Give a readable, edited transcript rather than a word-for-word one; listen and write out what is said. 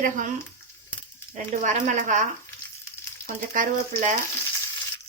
சீரகம், 2 வரமிளகாய், கொஞ்சம் கருவேப்பிலை.